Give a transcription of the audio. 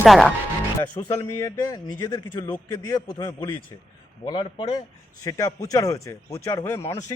তারা। সোশ্যাল মিডিয়াতে নিজেদের কিছু লোককে দিয়ে প্রথমে বলিয়েছে, বলার পরে সেটা প্রচার হয়েছে, প্রচার হয়ে মানসিক।